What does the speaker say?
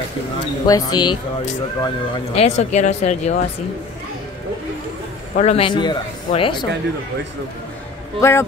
Pues sí. Eso quiero hacer yo así. Por lo menos, por eso. Pero.